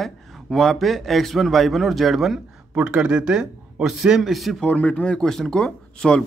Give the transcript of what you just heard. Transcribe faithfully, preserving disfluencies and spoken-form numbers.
वहाँ पे x one Y one और Z one put कर देते और सेम इसी फॉर्मेट में क्वेश्चन को सॉल्व।